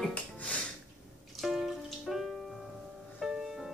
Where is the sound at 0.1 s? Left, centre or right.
Left.